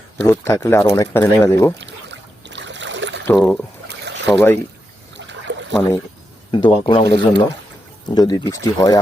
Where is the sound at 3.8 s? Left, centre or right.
Right.